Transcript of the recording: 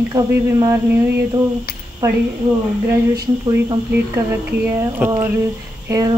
कभी बीमार नहीं हुई। ये तो पढ़ी, वो ग्रेजुएशन पूरी कंप्लीट कर रखी है और हेयर।